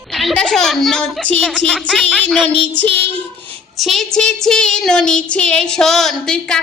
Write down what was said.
গানটা শোন, ছি ছি ছি ননি ছি ছি ছি ছি ননি ছি। এই শোন, তুই।